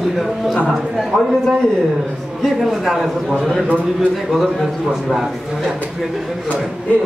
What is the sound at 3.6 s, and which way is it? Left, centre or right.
Speech, right.